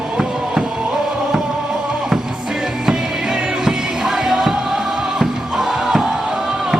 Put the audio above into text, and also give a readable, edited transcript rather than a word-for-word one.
승리를 위하여.